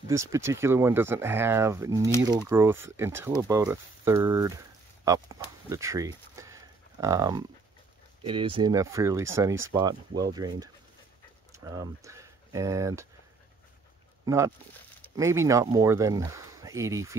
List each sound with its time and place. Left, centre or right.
0.1 s speech: centre
5.0 s chicken: centre
8.2 s speech: centre
14.2 s speech: centre